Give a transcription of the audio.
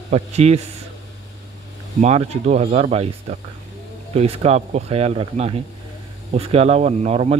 25 मार्च 2022 तक। तो इसका आपको ख्याल रखना है। उसके अलावा नॉर्मल।